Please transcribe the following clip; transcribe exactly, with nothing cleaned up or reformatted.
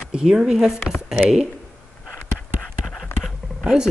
Here we have F A. This